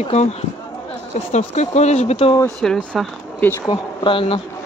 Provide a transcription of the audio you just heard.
Костромской колледж бытового сервиса. Печку, правильно.